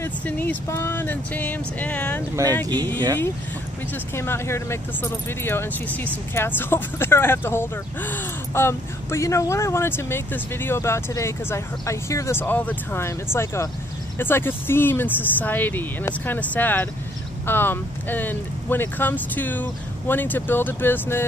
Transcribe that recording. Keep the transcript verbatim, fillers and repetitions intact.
It's Denise Bond and James and Maggie. Maggie, yeah. We just came out here to make this little video, and she sees some cats over there. I have to hold her. Um, but you know what I wanted to make this video about today, because I, I hear this all the time. It's like a, it's like a theme in society, and it's kind of sad. Um, and when it comes to wanting to build a business,